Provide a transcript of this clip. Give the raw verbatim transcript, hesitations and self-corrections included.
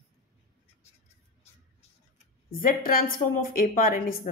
Z transform of A power n is